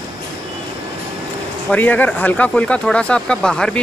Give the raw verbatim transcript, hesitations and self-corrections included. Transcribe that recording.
और ये अगर हल्का फुल्का थोड़ा सा आपका बाहर भी।